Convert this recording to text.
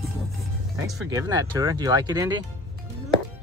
Thanks for giving that to her. Do you like it, Indy? Mm-hmm.